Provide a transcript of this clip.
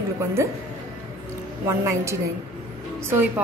உங்களுக்கு வந்து 199. ஸோ இப்போ.